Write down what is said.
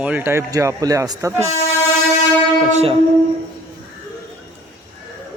Mall type जे आपले असतात ना तशा.